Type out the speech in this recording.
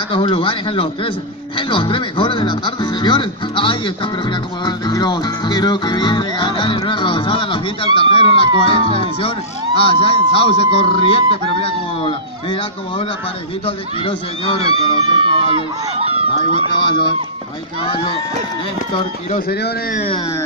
Lugares en los tres mejores de la tarde, señores. Ahí está, pero mira cómo va de Quirós. Quirós que viene a ganar en una rosada en la fiesta del ternero en la 40 edición, allá en Sauce Corriente. Pero mira cómo dobla parejito el de Quirós, señores. Pero qué caballo. Hay buen caballo, hay caballo. Néstor Quirós, señores.